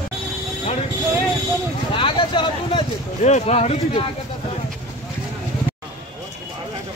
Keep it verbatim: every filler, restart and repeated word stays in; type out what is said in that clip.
आगे से हटू ना। ए।